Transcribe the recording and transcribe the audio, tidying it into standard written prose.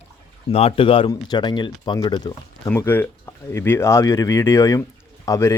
നാട്ടുകാരും ചടങ്ങിൽ പങ്കെടുത്തു. നമുക്ക് ആ ഒരു വീഡിയോയും അവർ.